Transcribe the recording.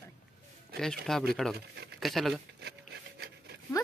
Test उठा बड़ी काढ़ो, कैसा लगा?